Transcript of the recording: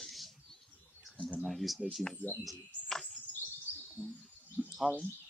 ស្គាល់តែណាយូស្ដីជាងយ៉ាងទីហើយ។